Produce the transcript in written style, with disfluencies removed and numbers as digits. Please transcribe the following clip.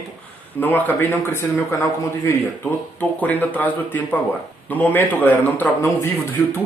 Não acabei não crescendo meu canal como eu deveria. Tô correndo atrás do tempo agora. No momento, galera, não vivo do YouTube.